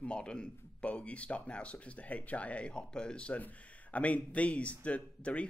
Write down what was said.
modern bogie stock now, such as the HIA hoppers. And I mean, these, they're